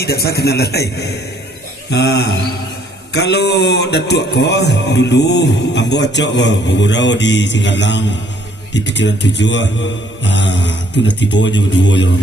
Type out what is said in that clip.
Dak usah kenal lai. Ha. Kalau Datuak ko dulu, ambo acok ko bagurau di Singgalang, di Pikiran Tujuah. Ha, tu lah tibonyo baduo jo